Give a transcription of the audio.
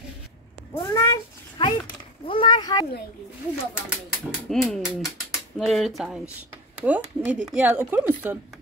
Bunlar hayır, bunlar hayır ilgili. Bu babamla ilgili. Bunlar haritaymış. Bu neydi? Ya okur musun?